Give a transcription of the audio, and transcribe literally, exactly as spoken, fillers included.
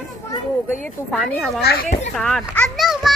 शुरू हो गई है तूफानी हवाओं के साथ।